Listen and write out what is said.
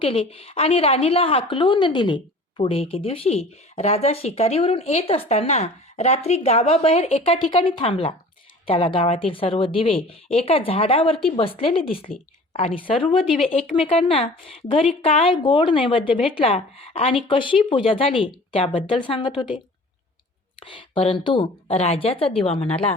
केले आणि राणीला हाकलून दिले. पुढे एके दिवशी राजा शिकारीवरून येत असताना रात्री गावाबाहेर एका ठिकाणी थांबला. त्याला गावातील सर्व दिवे एका झाडावरती बसलेले दिसले आणि सर्व दिवे एकमेकांना घरी काय गोड नैवेद्य भेटला आणि कशी पूजा झाली त्याबद्दल सांगत होते. परंतु राजाचा दिवा म्हणाला.